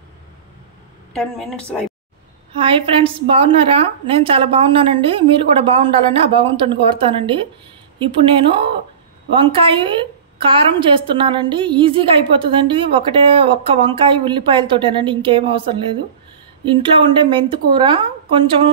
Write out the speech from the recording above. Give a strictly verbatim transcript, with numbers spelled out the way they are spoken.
Ten మినిట్స్లో. Hi friends, బాగున్నారా? నేను చాలా బాగున్నానండి. మీరు కూడా బాగుండాలని ఆ భగవంతుడిని కోరుతానండి. ఇప్పుడు నేను వంకాయ కారం చేస్తున్నానండి. ఈజీగా అయిపోతుందండి. ఒకటే ఒక్క వంకాయ ఉల్లిపాయలతోటేనండి, ఇంకేం అవసరం లేదు. ఇంట్లో ఉండే మెంతికూర కొంచెం.